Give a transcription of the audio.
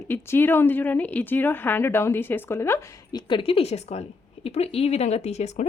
ఈ 0 ఉంది చూడండి, ఈ 0 హ్యాండ్ డౌన్ తీసేసుకోలేదా, ఇక్కడికి తీసేసుకోవాలి. ఇప్పుడు ఈ విధంగా తీసేసుకుంటే.